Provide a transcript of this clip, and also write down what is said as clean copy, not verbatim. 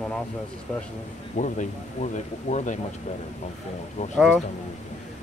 On offense, especially. Were they much better on film versus this coming weekend?